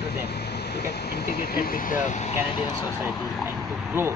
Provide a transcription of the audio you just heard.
To them to get integrated with the Canadian society and to grow.